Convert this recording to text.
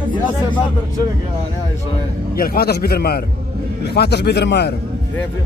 Ja sam mator čovjek, ja nema više mene. Jel hvataš Biedermeier? Jel hvataš Biedermeier?